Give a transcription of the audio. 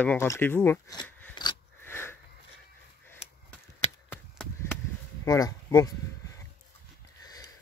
Avant, rappelez-vous. Hein. Voilà, bon.